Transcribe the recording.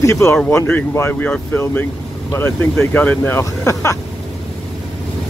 People are wondering why we are filming, but I think they got it now.